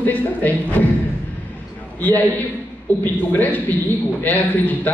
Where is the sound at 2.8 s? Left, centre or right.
Left.